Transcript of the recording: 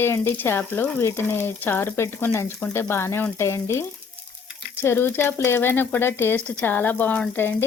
అండి చేపలు. వీటిని చారు పెట్టుకుని నంచుకుంటే బాగానే ఉంటాయండి. చెరువు చేపలు ఏవైనా కూడా టేస్ట్ చాలా బాగుంటాయండి.